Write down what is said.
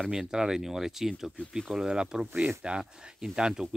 Farmi entrare in un recinto più piccolo della proprietà. Intanto qui.